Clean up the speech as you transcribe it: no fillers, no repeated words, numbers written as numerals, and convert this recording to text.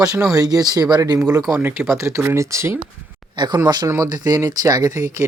কষানো হয়ে গিয়েছে, এবারে ডিমগুলোকে অন্য একটি পাত্রে তুলে নিচ্ছি। এখন মশলার মধ্যে দিয়ে নিচ্ছি আগে থেকে কেটে।